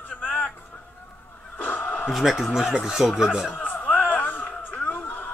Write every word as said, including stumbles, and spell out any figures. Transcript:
Ninja Mack is, Ninja Mack is so good though.